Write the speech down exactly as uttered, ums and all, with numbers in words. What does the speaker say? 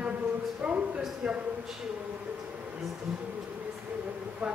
Был экспромт, то есть я получила вот эти стихи, если вот буквально.